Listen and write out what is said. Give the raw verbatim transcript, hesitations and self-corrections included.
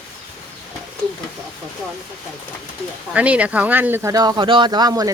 ตุ้มผสมผสอนเขาใส่ของเตี้ย อันนี้นะเขางานหรือเขาดอเขาดอแต่ว่ามวน.